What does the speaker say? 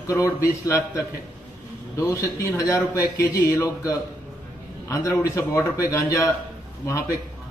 करोड़ 20 लाख तक है। 2 से 3 हजार रुपए केजी ये लोग आंध्र उड़ीसा बॉर्डर पे गांजा वहां पे।